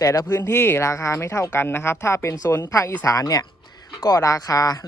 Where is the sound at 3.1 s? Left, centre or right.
Left.